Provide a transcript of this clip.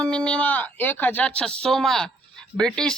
1600માં British.